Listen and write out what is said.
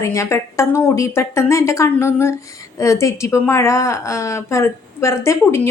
ഞാൻ പെട്ടെന്ന് ഓടി, പെട്ടെന്ന് എന്റെ കണ്ണൊന്ന് തെറ്റിപ്പോൾ മഴ വെറുതെ പൊടിഞ്ഞു.